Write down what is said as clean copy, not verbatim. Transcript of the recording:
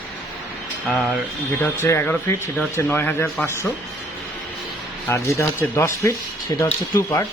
আর যেটা হচ্ছে 11 ফিট সেটা হচ্ছে 9500। আর যেটা হচ্ছে 10 ফিট সেটা হচ্ছে 2 পার্ট।